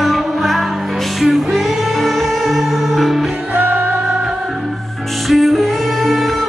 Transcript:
She will be loved. She will.